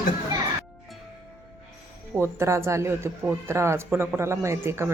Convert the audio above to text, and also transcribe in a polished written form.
पोतराज आले होते, पोतराज. कोणाकोणाला माहिती आहे?